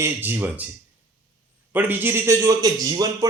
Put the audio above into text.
જીવન છે. પણ બીજી રીતે જુઓ કે જીવન પણ.